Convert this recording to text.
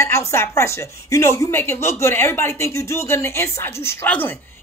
Outside pressure. You know, you make it look good and everybody think you do good, and the inside you struggling.